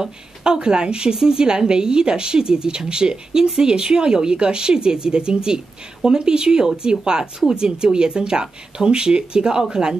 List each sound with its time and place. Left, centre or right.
0.0 s a woman's voice: right